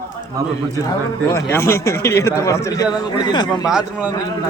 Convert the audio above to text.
மாப்பிள்ளை குளிச்சிட்டு குளிச்சிட்டு இருப்பான், பாத்ரூம்லாம் குளிக்க.